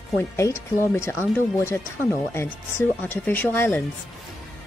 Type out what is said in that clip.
0.8 kilometer underwater tunnel and two artificial islands.